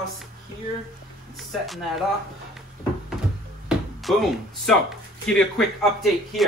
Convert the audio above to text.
Here, and setting that up. Boom. So, give you a quick update here.